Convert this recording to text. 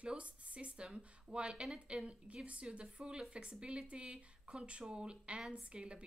Closed system, while n8n gives you the full flexibility, control, and scalability.